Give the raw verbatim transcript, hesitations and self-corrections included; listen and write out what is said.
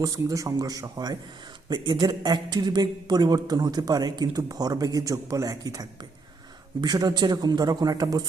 বস্তুর মধ্যে সংঘর্ষ হয়, তবে এদের একটির বেগ পরিবর্তন হতে পারে, কিন্তু ভরবেগের যোগফল একই থাকবে। বিষয়টা হচ্ছে এরকম, ধরো কোনো একটা বস্তু।